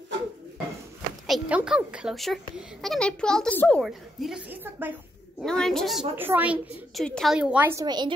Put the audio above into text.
Hey, don't come closer. I'm gonna pull out the sword. Hier is iets wat my No, I'm just trying to tell you why is there an.